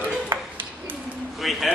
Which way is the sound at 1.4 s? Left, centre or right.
Centre.